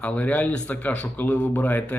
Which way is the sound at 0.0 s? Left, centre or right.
Centre.